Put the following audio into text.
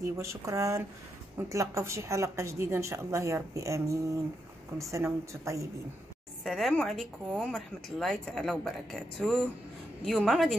وشكرا، ونتلاقاو في شي حلقة جديدة ان شاء الله يا ربي، امين. كل سنة وأنتم طيبين. السلام عليكم ورحمة الله تعالى وبركاته. اليوم غادي.